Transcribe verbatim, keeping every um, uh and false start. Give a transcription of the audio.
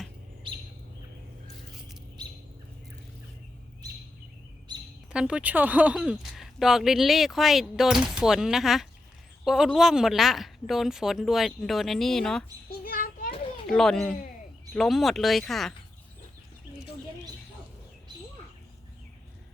ท่านผู้ชม ดอกลิลลี่ค่อยโดนฝนนะคะว่าร่วงหมดละ โดนฝนด้วยโดนไอ้นี่เนาะ He's not getting หล่น ล้มหมดเลยค่ะ You go get it yourself. Yeah.